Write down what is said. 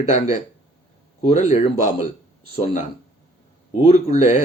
விட்டாங்க. குரல் எழும்பாமல் சொன்னான். ஊருக்குள்ளே.